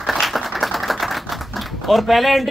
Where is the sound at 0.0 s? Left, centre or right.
Centre.